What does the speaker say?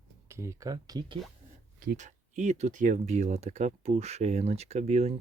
Кіка, кікі, кік. І тут є біла така пушиночка біленька.